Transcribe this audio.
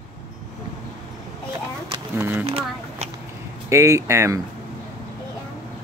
AM? Mm. My. AM. AM.